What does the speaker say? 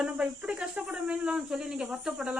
நம்ம இப்படி கஷ்டப்படமேன்னு சொல்லி நீங்க வருத்தப்படலாம்.